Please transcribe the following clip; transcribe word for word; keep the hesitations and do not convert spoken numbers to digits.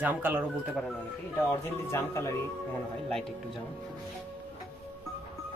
জাম কালারও বলতে পারেন অনেকে, এটা অরিজিনালি জাম কালারই মনে হয়, লাইট একটু জাম।